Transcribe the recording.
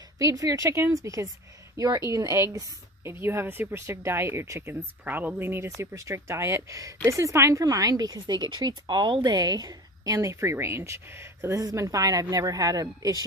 Feed for your chickens because you are eating eggs. If you have a super strict diet, your chickens probably need a super strict diet. This is fine for mine because they get treats all day and they free range. So this has been fine. I've never had an issue.